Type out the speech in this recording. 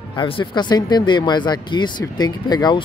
Aí você fica sem entender, mas aqui se tem que pegar o